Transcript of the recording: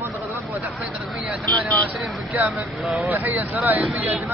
منطقة ربوة تحت سيطرة 128 بالكامل. تحية سرايا.